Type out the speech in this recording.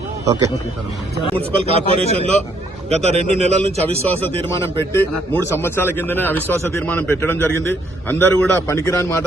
Okay. Municipal corporation లో గత 2 నెలల నుంచి అవిశ్వాస తీర్మానం పెట్టి 3 సంవత్సరాల కిందనే అవిశ్వాస తీర్మానం పెట్టడం జరిగింది. అందరూ కూడా పనికిరాని మాట.